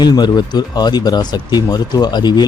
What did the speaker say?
மேல்மருவத்தூர் ஆதிபராசக்தி மருத்துவ அறிவியல்.